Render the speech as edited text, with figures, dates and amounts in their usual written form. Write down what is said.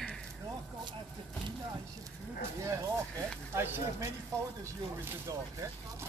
Dog at the Tina is a beautiful dog, eh? I see many photos you with the dog, eh?